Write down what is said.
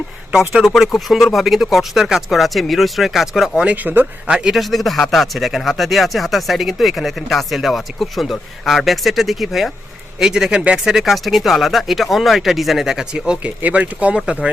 টপসটার উপরে খুব সুন্দরভাবে কিন্তু কটসুতার কাজ করা আছে, মিরর স্টোনের কাজ করা অনেক সুন্দর। আর এটার সাথে কিন্তু হাতা আছে, দেখেন হাতা দেওয়া আছে, হাতার সাইডে কিন্তু এখানে এখানে টাসেল দেওয়া আছে, খুব সুন্দর। আর ব্যাক সাইডটা দেখি ভাইয়া, এই যে দেখেন ব্যাক সাইডের কাজটা কিন্তু আলাদা, এটা অন্য একটা ডিজাইনে দেখাচ্ছি। ওকে, এবার একটু কমরটা ধরেন।